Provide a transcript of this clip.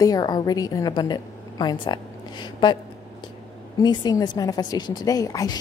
They are already in an abundant mindset. But me seeing this manifestation today, I